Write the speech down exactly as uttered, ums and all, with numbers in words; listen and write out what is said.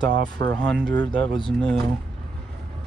Off for a hundred. That was new.